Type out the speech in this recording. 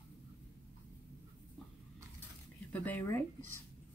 Tampa Bay Rays.